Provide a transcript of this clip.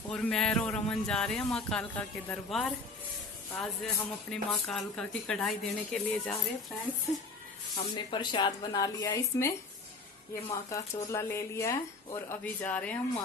और मैं और अमन जा रहे हैं माँ कालका के दरबार। आज हम अपने माँ कालका की कढ़ाई देने के लिए जा रहे हैं। फ्रेंड्स, हमने प्रसाद बना लिया, इसमें ये माँ का चोला ले लिया है और अभी जा रहे हैं हम माँ।